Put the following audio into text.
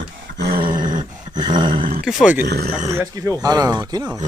O que foi, Gui? Conhece que viu. Ah, não, aqui não.